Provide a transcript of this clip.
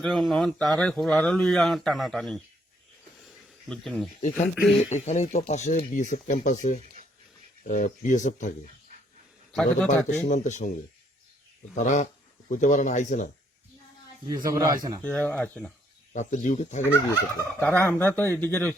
নন তারে হোলারে লইয়া টানাটানি, বুঝছেন নি? এখান থেকে এখানেই তো পাশে বিএসএফ ক্যাম্পাসে বিএসএফ থাকে। তারা থাকে তো থাকে। বাড়িতে সীমান্তের সঙ্গে, তো তারা কইতে পারে না, আইছে না? বিএসএফ আছে না। কেউ আছে না। রাতে ডিউটি থাকেনি বিএসএফ? তারা আমরা তো এদিকে রয়েছি।